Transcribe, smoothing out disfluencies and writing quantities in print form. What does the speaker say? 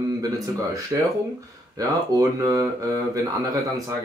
Wenn nicht sogar eine Störung. Ja, und wenn andere dann sagen,